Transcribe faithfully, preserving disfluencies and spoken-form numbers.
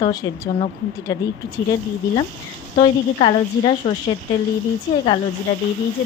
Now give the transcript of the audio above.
তো সেজন্য খুন্তিটা দিয়ে একটু চিড়ে দিয়ে দিলাম। তো এদিকে কালো জিরা, সর্ষের তেল দিয়ে দিয়েছি, এই কালো জিরা দিয়ে দিয়েছি।